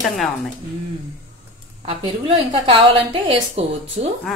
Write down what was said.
ఉన్నాయి. ఆ పెరుగులో ఇంకా కావాలంటే వేసుకోవచ్చు.